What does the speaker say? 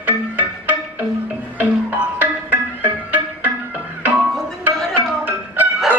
걷는 게 어려워.